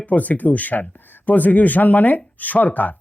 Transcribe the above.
Prosecution. Prosecution মানে সরকার।